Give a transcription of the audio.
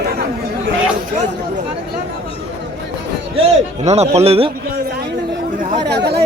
என்னண்ணா பல்லு இது?